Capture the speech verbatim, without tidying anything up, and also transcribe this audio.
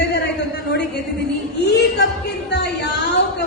ಬೇಜಾರಾಯ್ತು ಅಂತ ನೋಡಿ ಗೆದ್ದಿದ್ದೀನಿ. ಈ ಕಪ್ಗಿಂತ ಯಾವ ಕಪ್.